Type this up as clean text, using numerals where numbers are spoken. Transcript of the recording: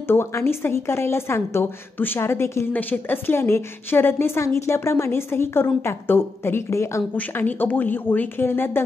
आणि सही करायला सांगतो. तुषार देखील नशेत असल्याने शरदने सांगितल्याप्रमाणे सही करून टाकतो. तर इकडे अंकुश आणि अबोली होळी खेळण्यात.